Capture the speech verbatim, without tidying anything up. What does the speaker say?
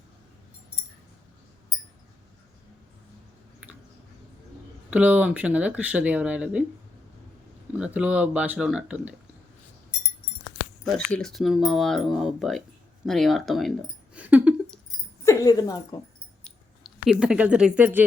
తులువ వంశం కదా కృష్ణదేవరాయలది, మన తులువ భాషలో ఉన్నట్టుంది. పరిశీలిస్తున్నారు మా వారు, మా అబ్బాయి. మరి ఏమర్థమైందో తెలియదు నాకు. ఇద్దరు కలిసి రీసెర్చ్.